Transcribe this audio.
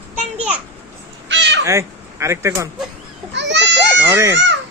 টান দিয়া। এই আরেকটা কোন নরেন।